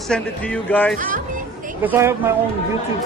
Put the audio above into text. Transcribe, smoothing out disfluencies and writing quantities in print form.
Send it to you guys because I have my own YouTube.